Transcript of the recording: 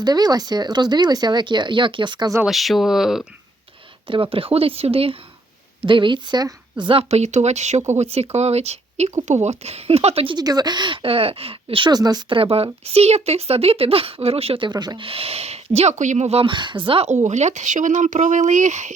Роздивилися, але як я сказала, що треба приходити сюди, дивитися, запитувати, що кого цікавить, і купувати. Ну, а тоді тільки що з нас треба? Сіяти, садити, да, вирощувати врожай. Дякуємо вам за огляд, що ви нам провели.